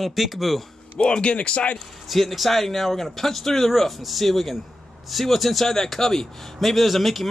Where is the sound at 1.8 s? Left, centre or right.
Centre.